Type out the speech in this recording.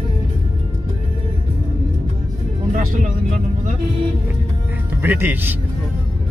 কোন রাষ্ট্রের লোক লন্ডন বাজার? ব্রিটিশ।